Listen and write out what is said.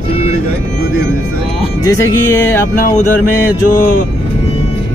सिलीगुड़ी जाए। जैसे कि ये अपना उधर में जो।